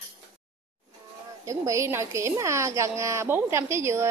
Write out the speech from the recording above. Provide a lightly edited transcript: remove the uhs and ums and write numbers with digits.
Chuẩn bị nồi kiểm gần 400 trái dừa.